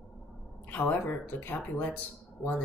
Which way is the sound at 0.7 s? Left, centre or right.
Left.